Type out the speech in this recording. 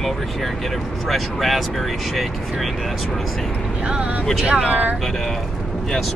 Over here and get a fresh raspberry shake if you're into that sort of thing. Yum, which I'm not, but yes.